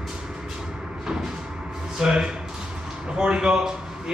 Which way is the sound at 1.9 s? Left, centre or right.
Centre.